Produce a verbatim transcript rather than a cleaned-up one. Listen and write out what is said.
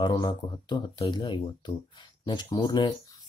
ಆರು ನಾಲ್ಕು ಹತ್ತು, ಹತ್ತೈದಲೆ ಐವತ್ತು. ನೆಕ್ಸ್ಟ್ ಮೂರನೇ.